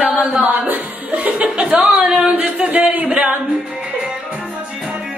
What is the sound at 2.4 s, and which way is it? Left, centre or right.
Speech, right.